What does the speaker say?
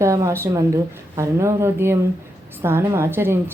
మాసమందు అరుణోదయం స్నానమాచరించి.